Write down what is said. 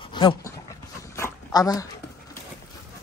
No. Aba.